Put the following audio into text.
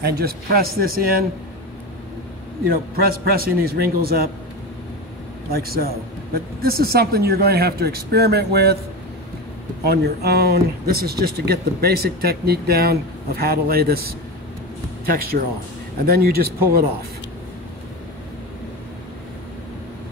And just press this in, you know, pressing these wrinkles up like so. But this is something you're going to have to experiment with on your own. This is just to get the basic technique down of how to lay this texture on. And then you just pull it off.